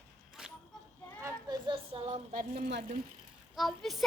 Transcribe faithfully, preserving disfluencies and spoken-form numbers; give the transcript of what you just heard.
Herkese selam, benim adım. Abi.